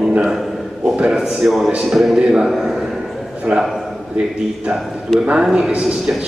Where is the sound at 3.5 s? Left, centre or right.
Right.